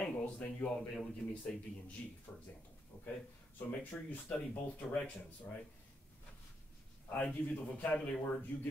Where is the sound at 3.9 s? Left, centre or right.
Centre.